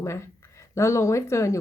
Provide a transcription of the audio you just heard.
ไหมเราลงไว้เกินอยู่